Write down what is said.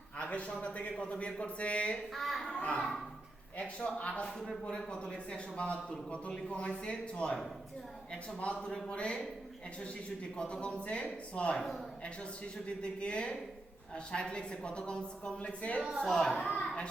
আগের সংখ্যা থেকে কত বিয়োগ করছে? 8। 178-এর পরে কত লিখছে? 172। কত কমাইছে? 6। 172-এর পরে 166 কত কমছে? 6। 166 থেকে 60 লিখছে, কত কম কম লিখছে? 6।